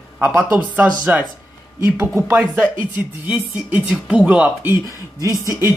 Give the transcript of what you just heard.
А потом сажать. И покупать за эти 200 этих пугалов и 200